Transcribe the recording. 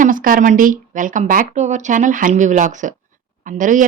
నమస్కారం అండి. Welcome back to our channel Hanvi vlogs. అందరూ.